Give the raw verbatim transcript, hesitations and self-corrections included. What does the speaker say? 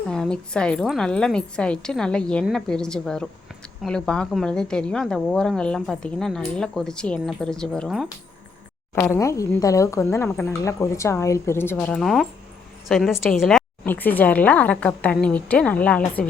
Mix ஆகிடும். நல்லா mix ஆகிட்டு நல்லா எண்ணெய் பிரிஞ்சு வரும். உங்களுக்கு பார்க்கும்பொழுதே தெரியும், அந்த ஓரங்கள்லாம் பார்த்திங்கன்னா நல்லா கொதித்து எண்ணெய் பிரிஞ்சு வரும். பாருங்கள், இந்த அளவுக்கு வந்து நமக்கு நல்லா கொதித்து ஆயில் பிரிஞ்சு வரணும். ஸோ இந்த ஸ்டேஜில் மிக்ஸி ஜாரில் அரை கப் தண்ணி விட்டு நல்லா அலசி.